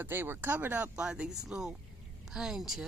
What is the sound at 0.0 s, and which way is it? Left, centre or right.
Speech, centre.